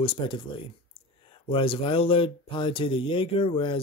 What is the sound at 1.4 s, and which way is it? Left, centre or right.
Speech, centre.